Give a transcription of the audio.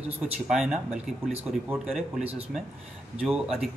उसको छिपाए ना, बल्कि पुलिस को रिपोर्ट करे। पुलिस उसमें जो अधिक।